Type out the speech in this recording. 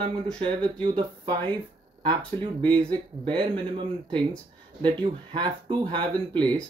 I'm going to share with you the 5 absolute basic bare minimum things that you have to have in place.